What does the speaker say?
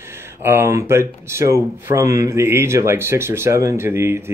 But so from the age of like 6 or 7 to the